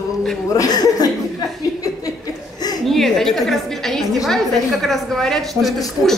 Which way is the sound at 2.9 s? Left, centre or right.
Centre.